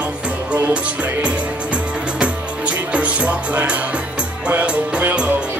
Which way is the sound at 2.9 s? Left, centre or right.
Right.